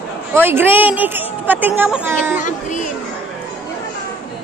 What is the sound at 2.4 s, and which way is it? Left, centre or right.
Speech, left.